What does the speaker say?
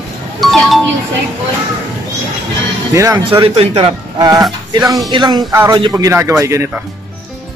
Siya ang user ko. Ninang, sorry to interrupt. Ilang araw niyo pong ginagawa yung ganito?